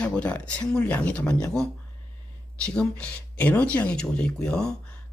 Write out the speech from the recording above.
보다 생물량이 더 많냐고? 지금 에너지 양이 주어져 있고요.